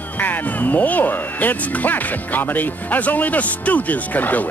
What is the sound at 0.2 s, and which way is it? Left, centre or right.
Speech, left.